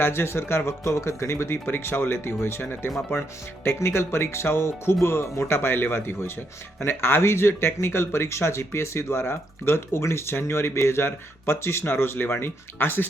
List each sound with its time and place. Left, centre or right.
0.0 s speech: left